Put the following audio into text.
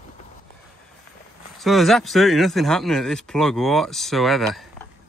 So there's absolutely nothing happening at this plug whatsoever.